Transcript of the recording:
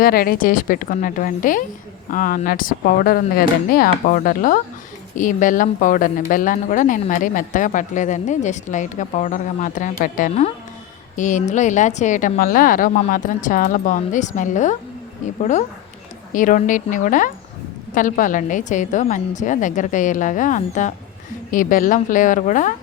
Ready చేసి పెట్టుకున్నటువంటి nuts powder ఉంది కదండి, ఆ పౌడర్లో ఈ బెల్లం పౌడర్ని, బెల్లాన్ని కూడా నేను మరీ మెత్తగా పట్టలేదండి, జస్ట్ లైట్గా పౌడర్గా మాత్రమే పట్టాను. ఇందులో ఇలా చేయటం వల్ల అరోమా మాత్రం చాలా బాగుంది, స్మెల్. ఇప్పుడు ఈ రెండింటిని కూడా కలపాలండి చేతితో మంచిగా దగ్గరకు అయ్యేలాగా. అంతా ఈ బెల్లం ఫ్లేవర్ కూడా.